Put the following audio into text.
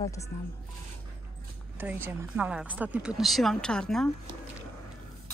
Ale to znam. To idziemy na lewo. Ostatnio podnosiłam czarne.